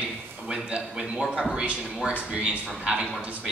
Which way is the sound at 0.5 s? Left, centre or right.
Centre.